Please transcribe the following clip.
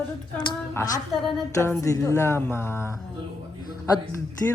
ಅಷ್ಟೊಂದಿಲ್ಲ ಅಮ್ಮ, ಅದು.